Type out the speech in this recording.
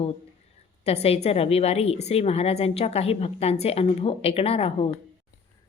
तसेच रविवारी श्री महाराजांच्या काही भक्तांचे अनुभव ऐकणार आहोत.